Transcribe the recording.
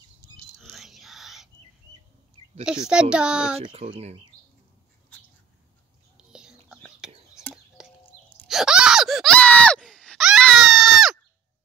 Oh my god. It's the dog. That's your code name. Oh! Oh! Ah!